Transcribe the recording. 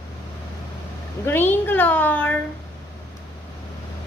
Green color.